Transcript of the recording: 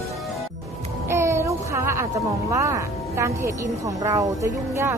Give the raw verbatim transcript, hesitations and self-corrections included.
เอ ลูกค้าอาจจะมองว่าการเทรดอินของเราจะยุ่งยาก